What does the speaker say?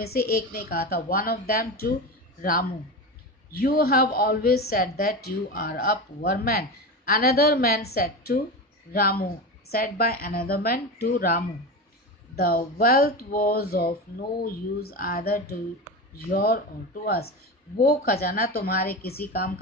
से एक ने कहा था, one of them to Ramu, you have always said that you are a poor man. Another man said to Ramu, said by another man to Ramu, the wealth was of no use either to your or to us. वो खजाना तुम्हारे किसी काम का।